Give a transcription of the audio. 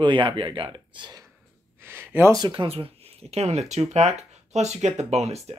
Really happy I got it. It also comes with, it came in a 2-pack, plus you get the bonus disc.